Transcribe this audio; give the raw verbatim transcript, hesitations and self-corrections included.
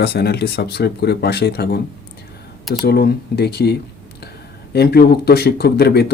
চ্যানেলটি সাবস্ক্রাইব করে পাশেই থাকুন। তো চলুন দেখি, এমপিওভুক্ত শিক্ষকদের বেতন।